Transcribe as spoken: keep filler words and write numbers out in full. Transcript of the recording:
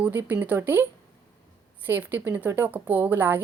సూది పిన్నుతోటి, సేఫ్టీ పిన్నుతోటి ఒక పోగు లాగి.